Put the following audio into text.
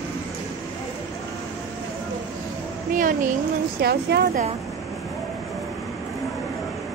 没有柠檬小小的。